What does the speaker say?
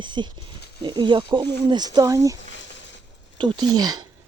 В якому вони стані тут є.